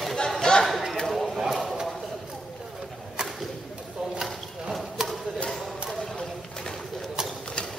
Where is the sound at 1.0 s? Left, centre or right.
Centre.